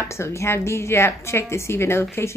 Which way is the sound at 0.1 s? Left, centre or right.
Left.